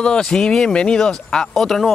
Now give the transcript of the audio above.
Todos y bienvenidos a otro nuevo